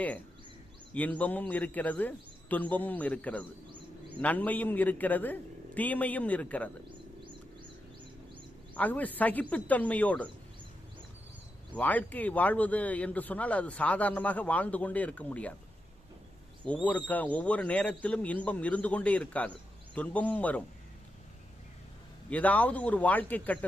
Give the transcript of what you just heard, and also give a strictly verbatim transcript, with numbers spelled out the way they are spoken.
இன்பமும் இருக்கிறது, துன்பமும் இருக்கிறது, நன்மையும் இருக்கிறது, தீமையும் இருக்கிறது. ஆகவே சகிப்புத்தன்மையோடு வாழ்க்கை வாழ்வது என்று சொன்னால் அது சாதாரணமாக வாழ்ந்து கொண்டே இருக்க முடியாது. ஒவ்வொரு க ஒவ்வொரு நேரத்திலும் இன்பம் இருந்து கொண்டே இருக்காது, துன்பமும் வரும். ஏதாவது ஒரு வாழ்க்கை கட்ட.